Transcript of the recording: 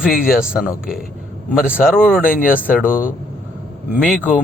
Free చేస్తాను, okay. మరి సర్వరుడు ఏం చేస్తాడు? మీకు.